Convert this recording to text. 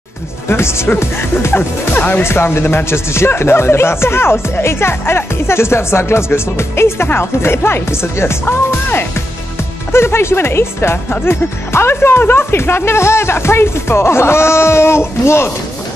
That's true. I was found in the Manchester shit canal in a basket. Easterhouse? Is that just outside Glasgow? It's lovely. Easterhouse, is it a place? He said yes. Oh, right. I thought the place you went at Easter. I was asking because I've never heard that phrase before. Hello, Wood.